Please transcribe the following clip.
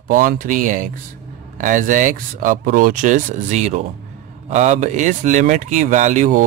Upon 3x as x approaches 0। अब इस limit की वैल्यू हो।